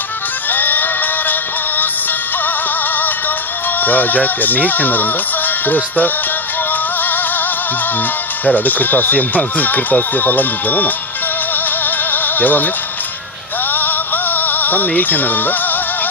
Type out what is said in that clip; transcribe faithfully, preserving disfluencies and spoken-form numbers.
Ya acayip yer. Nehir kenarında. Burası da herhalde kırtasiye mağazası, kırtasiye falan diyeceğim ama. Devam et. Tam nehir kenarında.